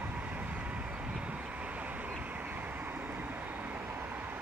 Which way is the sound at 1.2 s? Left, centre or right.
Right.